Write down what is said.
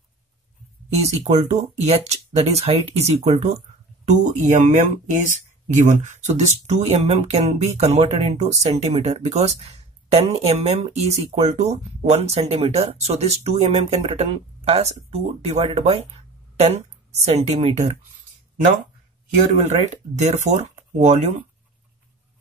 Is equal to h, that is height is equal to 2 mm is given. So this 2 mm can be converted into centimeter because 10 mm is equal to 1 centimeter. So this 2 mm can be written as 2 divided by 10 centimeter. Now here we will write therefore volume.